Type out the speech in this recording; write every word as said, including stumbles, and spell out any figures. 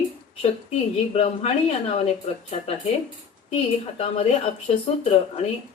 शक्ती जी ब्रह्माणी या नावाने प्रख्यात आहे, ती हातामध्ये अक्षसूत्र आणि.